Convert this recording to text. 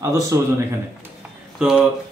আদর্শ ওজন এখানে। তো।